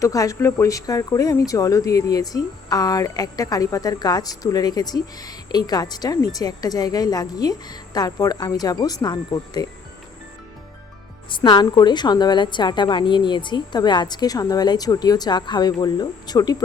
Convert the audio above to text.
তো ঘাসগুলো পরিষ্কার করে আমি জলও দিয়ে দিয়েছি, আর একটা কারি পাতার গাছ তুলে রেখেছি। এই গাছটা নিচে একটা জায়গায় লাগিয়ে তারপর আমি যাব স্নান করতে। স্নান করে সন্ধ্যাবেলার চাটা বানিয়ে নিয়েছি। তবে আজকে সন্ধ্যাবেলায় ছোটিও চা খাবে বলল। ছোটি।